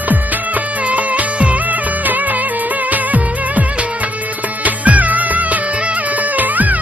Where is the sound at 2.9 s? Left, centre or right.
Right.